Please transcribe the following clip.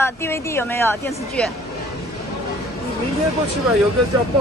DVD 有没有电视剧？你明天过去吧，有个叫。